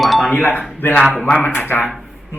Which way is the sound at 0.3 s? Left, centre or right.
Left.